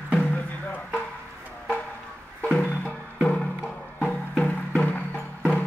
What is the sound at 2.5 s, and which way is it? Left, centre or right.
Music, left.